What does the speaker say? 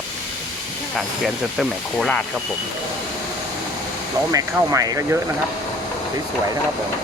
ทางเกวียนเซ็นเตอร์แม็กโคราชครับผม ล้อแม็กเข้าใหม่ก็เยอะนะครับ สวยๆนะครับผม